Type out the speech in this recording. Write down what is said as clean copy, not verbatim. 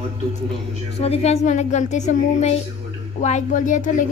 Sorry friends, मैंने गलती से मुंह में वाइट बोल दिया था, लेकिन।